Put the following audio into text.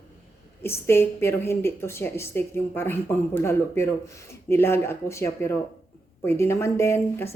Steak, pero hindi to siya steak yung parang pangbulalo, pero nilaga ko siya, pero pwede naman din kasi.